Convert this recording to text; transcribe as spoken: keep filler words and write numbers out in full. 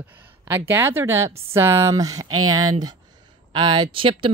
I gathered up some and I chipped them.